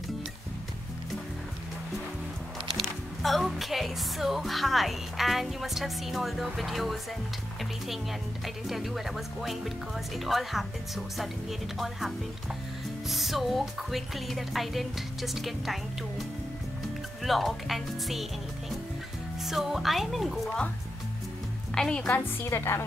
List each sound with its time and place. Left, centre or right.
2.8 s speech: centre
8.6 s speech: centre
13.1 s speech: centre
19.4 s speech: centre
21.7 s a woman's voice: centre
22.6 s a woman's voice: left